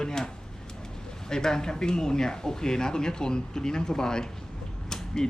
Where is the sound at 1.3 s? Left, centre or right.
Centre.